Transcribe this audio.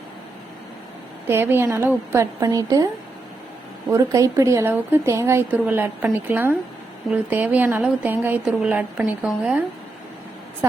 தேவையான அளவு உப்பு ஆட் பண்ணிவிட்டு ஒரு கைப்பிடி அளவுக்கு தேங்காய் துருவல் ஆட் பண்ணிக்கலாம். உங்களுக்கு தேவையான அளவு தேங்காய் துருவல் ஆட் பண்ணிக்கோங்க.